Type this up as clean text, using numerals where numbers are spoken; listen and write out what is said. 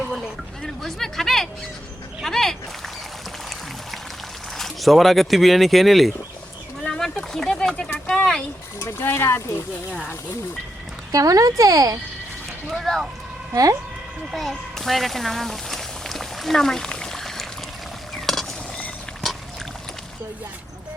বলে এখানে বসবে, খাবে খাবে। সবার আগে তুই বিরিয়ানি খেয়ে নিলি? বলে আমার তো খিদে পেয়েছে কাকাই। জয় রাধে। কেমন হয়েছে? হ্যাঁ, হয়ে গেছে, নামাবো। নামাই।